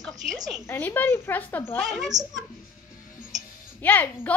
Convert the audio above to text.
Confusing. Anybody press the button? Yeah, go.